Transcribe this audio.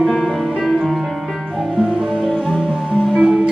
(no speech)